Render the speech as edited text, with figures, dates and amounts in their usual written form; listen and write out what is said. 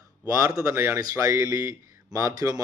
വാർത്ത തന്നെയാണ് ഇസ്രായേലി മാധ്യമ.